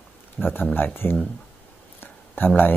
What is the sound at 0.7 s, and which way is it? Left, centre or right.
Speech, left.